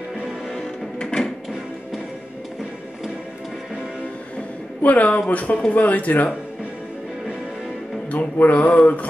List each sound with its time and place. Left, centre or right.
0.9 s music: centre
4.8 s mantra: left
5.7 s speech: left
8.1 s mantra: left